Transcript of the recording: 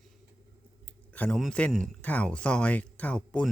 ขนมเส้นข้าวซอยข้าวปุ้น